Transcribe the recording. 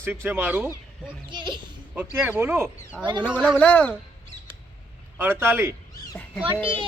નસીબ છે મારું. ઓકે. ઓકે, બોલું. હા, બોલો બોલો બોલો. 48. 48.